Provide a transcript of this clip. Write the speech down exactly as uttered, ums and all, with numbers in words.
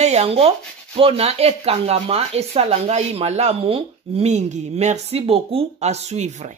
Yango mpona ekangama, esala ngai malamu mingi. Merci beaucoup, à suivre.